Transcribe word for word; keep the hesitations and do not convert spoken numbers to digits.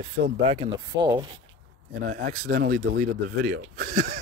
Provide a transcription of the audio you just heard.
I filmed back in the fall, and I accidentally deleted the video.